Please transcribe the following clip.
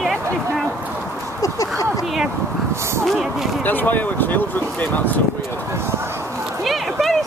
Ethnic now. Oh dear. Oh dear, dear, dear. That's why our children came out so weird. Yeah, very.